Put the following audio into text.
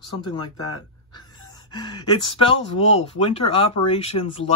Something like that. It spells wolf. Winter Operations.